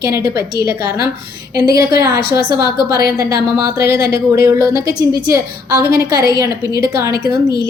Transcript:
ായിട്ട് പറ്റിയില്ല. കാരണം എന്തെങ്കിലുമൊക്കെ ഒരു ആശ്വാസ വാക്ക് പറയാൻ തന്റെ അമ്മ മാത്രമേ തന്റെ കൂടെയുള്ളൂ എന്നൊക്കെ ചിന്തിച്ച് ആകെ ഇങ്ങനെ കരയുകയാണ്. പിന്നീട് കാണിക്കുന്നത്.